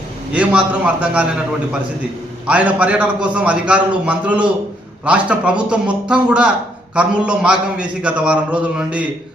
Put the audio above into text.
ఏమాత్రం అర్థం కాలేనటువంటి పరిస్థితి. ఆయన పర్యటన కోసం అధికారులు, మంత్రులు, రాష్ట్ర ప్రభుత్వం మొత్తం కూడా కర్నూలులో మాకం వేసి గత వారం రోజుల నుండి.